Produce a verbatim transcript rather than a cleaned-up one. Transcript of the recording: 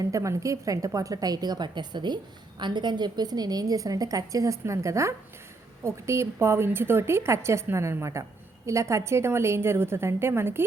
అంటే మనకి ఫ్రంట్ పార్ట్లో టైట్గా పట్టేస్తుంది. అందుకని చెప్పేసి నేను ఏం చేశానంటే కట్ చేసేస్తున్నాను కదా, ఒకటి పావు ఇంచుతోటి కట్ చేస్తున్నాను అనమాట. ఇలా కట్ చేయడం వల్ల ఏం జరుగుతుందంటే మనకి.